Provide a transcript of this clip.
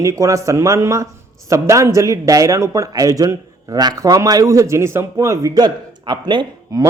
સૈનિકોના સન્માનમાં શબ્દાંજલિ ડાયરાનું પણ આયોજન રાખવામાં આવ્યું છે, જેની સંપૂર્ણ વિગત આપને.